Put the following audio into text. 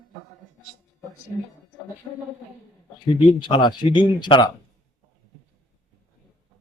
Schedule ছাড়া, schedule ছাড়া।